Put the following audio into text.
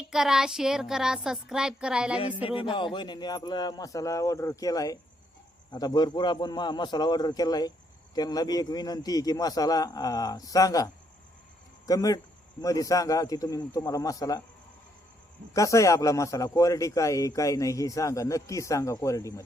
करा, शेअर करा, सबस्क्राईब करायला विसरू ज्यांनी बी भावा नका. बहिणींनी आपला मसाला ऑर्डर केला आहे, आता भरपूर आपण मसाला ऑर्डर केला आहे, त्यांना बी एक विनंती आहे की मसाला सांगा, कमेंटमध्ये सांगा की तुम्हाला मसाला कसा आहे, आपला मसाला क्वालिटी काय आहे काय नाही हे सांगा, नक्कीच सांगा क्वालिटीमध्ये.